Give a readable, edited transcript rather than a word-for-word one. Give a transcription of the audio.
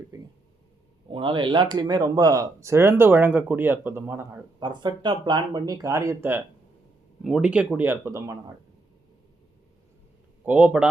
உங்களால் எல்லாத்துலேயுமே ரொம்ப சிறந்து வழங்கக்கூடிய அற்புதமான நாள். பர்ஃபெக்டாக பிளான் பண்ணி காரியத்தை முடிக்கக்கூடிய அற்புதமான நாள். கோவப்படாமல்.